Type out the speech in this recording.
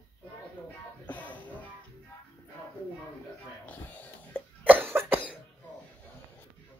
So what I'll do, I'll cut this one off now, and I all know that round.